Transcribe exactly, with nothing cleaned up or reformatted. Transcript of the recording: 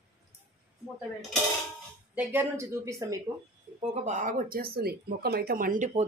మూత పెట్టి దగ్గర నుంచి చూపిస్తాను మీకు. పొగ బాగా వచ్చేస్తుంది, ముఖం అయితే మండిపోతుంది.